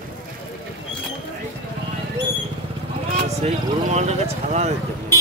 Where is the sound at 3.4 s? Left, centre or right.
Right.